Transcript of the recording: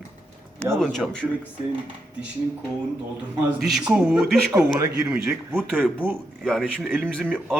Kullanacağım Yalnız o kürek senin dişinin kovuğunu doldurmaz. Diş kovuğuna girmeyecek. Bu yani şimdi elimize mi